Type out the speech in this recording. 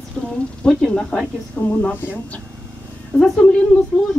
Потім на Харківському напрямках. За сумлінну службу.